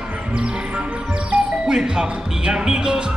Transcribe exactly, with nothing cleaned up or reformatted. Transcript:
We're happy amigos.